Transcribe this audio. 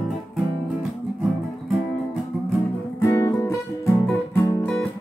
(no speech)